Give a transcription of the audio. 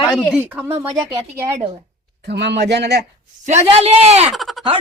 તારી બુદ્ધિ. ખમ્મા મજા કહેતી ગયા હેડ હવે. ખમા મજા ના લે, સજા લે.